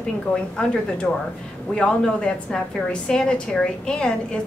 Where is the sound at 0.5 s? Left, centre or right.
Centre.